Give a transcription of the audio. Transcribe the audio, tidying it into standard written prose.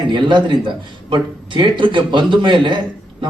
ಎಲ್ಲದರಿಂದ. But ಥಿಯೇಟ್ರಿಗೆ ಬಂದ ಮೇಲೆ.